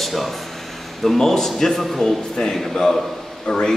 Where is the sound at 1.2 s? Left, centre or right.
Centre.